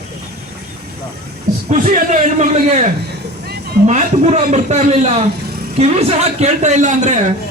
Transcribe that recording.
ಖುಷಿ ಅನ್ನೋ ಹೆಣ್ಮಕ್ಳಿಗೆ ಮಾತು ಕೂಡ ಬರ್ತಾ ಇರ್ಲಿಲ್ಲ, ಕಿವಿ ಸಹ ಕೇಳ್ತಾ ಇಲ್ಲ ಅಂದ್ರೆ.